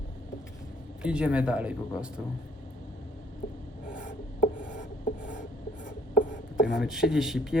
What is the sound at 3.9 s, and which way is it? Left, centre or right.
Rub, left.